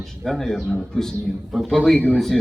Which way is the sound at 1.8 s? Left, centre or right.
Centre.